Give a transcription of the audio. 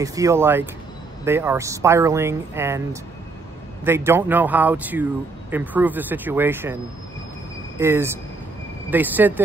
Feel like they are spiraling and they don't know how to improve the situation, is they sit